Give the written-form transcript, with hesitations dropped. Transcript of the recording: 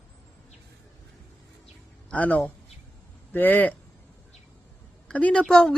Ano? De. Kanina pa ako.